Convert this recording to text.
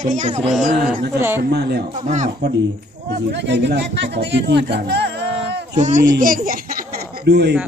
เพิ่นก็สิได้มานะครับ เพิ่นมาแล้ว มาฮอดพอดี ก็สิได้เวลาประกอบพิธีการ ช่วงนี้ด้วย